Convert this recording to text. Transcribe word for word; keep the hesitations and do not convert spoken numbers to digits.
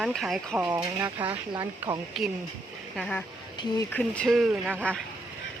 ร้านขายของนะคะร้านของกินนะคะที่ขึ้นชื่อนะคะ